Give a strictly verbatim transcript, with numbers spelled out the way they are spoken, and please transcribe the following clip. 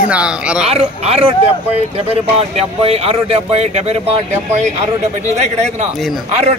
ఆరు ఆరు డెబ్బై డెబ్బై రూపాయలు డెబ్బై ఆరు డెబ్బై డెబ్బై రూపాయలు డెబ్బై ఆరు డెబ్బై. నీదే ఇక్కడ ఏదన్నా? ఆరు.